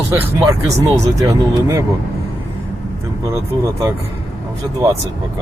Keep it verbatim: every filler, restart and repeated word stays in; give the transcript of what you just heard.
Але хмарки знов затягнули небо. Температура так, а вже двадцять.